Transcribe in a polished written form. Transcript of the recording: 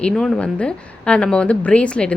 இன்னொன்று வந்து நம்ம வந்து பிரேஸ்லெட்.